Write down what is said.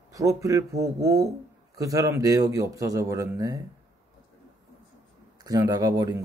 프로필 보고 그 사람 내역이 없어져 버렸네. 그냥 나가버린.